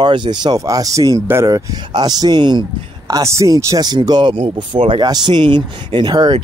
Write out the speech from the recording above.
As itself, I seen better. I seen chess in God mode before. Like, I seen and heard.